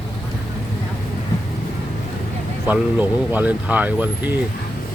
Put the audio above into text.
ควันหลงวาเลนไทน์วันที่